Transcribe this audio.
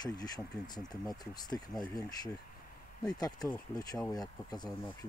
65 cm z tych największych. No i tak to leciało, jak pokazałem na filmie.